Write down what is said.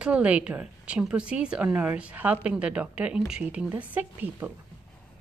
Little later, Chimpu sees a nurse helping the doctor in treating the sick people.